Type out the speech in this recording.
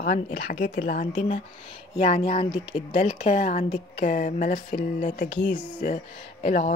عن الحاجات اللي عندنا. يعني عندك الدلكة، عندك ملف التجهيز.